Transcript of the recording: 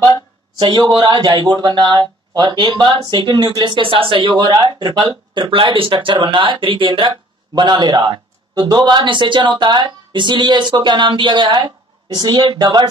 पर संयोग हो रहा है, जाइगोट बन रहा है, और एक बार सेकंड न्यूक्लियस के साथ संयोग हो रहा है, ट्रिप्लाइड स्ट्रक्चर बन रहा है, त्रिकेंद्रक बना ले रहा है। तो दो बार निषेचन होता है, इसीलिए इसको क्या नाम दिया गया है, इसलिए डबल।